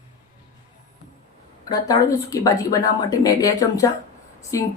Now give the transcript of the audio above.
રતાળુની સૂકી ભાજી બનાવવા માટે મેં 2 ચમચા સિંગ.